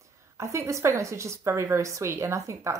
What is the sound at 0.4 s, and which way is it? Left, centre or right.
A woman's voice, right.